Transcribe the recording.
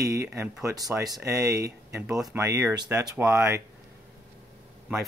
And put slice A in both my ears. That's why my